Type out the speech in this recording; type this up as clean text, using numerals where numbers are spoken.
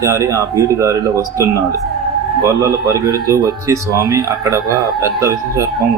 ఆ బీడు దారిలో వస్తున్నాడు. గొల్లలు పరుగెడుతూ వచ్చి, స్వామి, అక్కడ ఒక పెద్ద విషసర్పం.